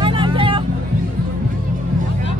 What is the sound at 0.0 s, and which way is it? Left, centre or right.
Vehicle, centre.